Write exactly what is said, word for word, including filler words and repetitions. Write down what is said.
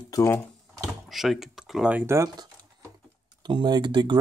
To shake it like that to make the